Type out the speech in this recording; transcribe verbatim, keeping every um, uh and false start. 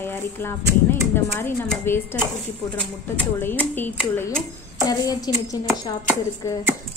தயாரிக்கலாம் அப்படின்னு. இந்த மாதிரி நம்ம வேஸ்ட்டாக தூக்கி போடுற முட்டைத்தோலையும் டீ தூளையும் நிறைய சின்ன சின்ன ஷாப்ஸ் இருக்குது.